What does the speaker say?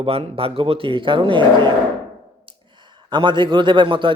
ভাগ্যবতী এই কারণে যে আমাদের গুরুদেবের মতো।